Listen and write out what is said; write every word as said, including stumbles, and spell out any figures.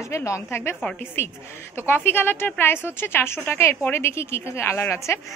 আসবে, লং থাকবে forty six. তো কফি কালারটার প্রাইস হচ্ছে চারশো টাকা। এরপরে দেখি কি কালার আছে।